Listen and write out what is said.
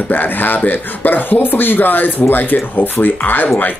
Bad Habit. But hopefully you guys will like it. Hopefully I will like